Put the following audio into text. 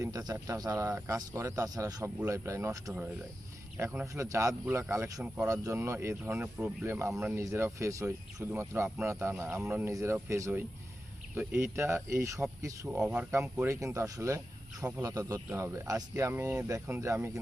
3টা 4টা চারা কাজ করে, তাছাড়া সবগুলাই প্রায় নষ্ট হয়ে যায়। এখন আসলে জাতগুলা কালেকশন করার জন্য এই ধরনের প্রবলেম আমরা নিজেরাও ফেস হই, শুধুমাত্র আপনারা তা না, আমরা নিজেরাও ফেস হই। তো এই সব কিছু ওভারকাম করে কিন্তু আসলে সফলতা ধরতে হবে। আজকে আমি দেখুন যে আমি।